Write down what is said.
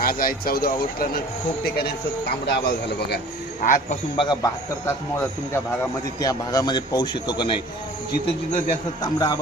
आज आहे 14 ऑगस्टला ना खूप ठिकाणी असं तांबडा आभाळ झालं बघा. आजपासून बघा 72 तास मोजा तुमच्या भागामध्ये, त्या भागामध्ये पाऊस येतो का नाही. जिथं जिथं जास्त तांबडा आभाळ.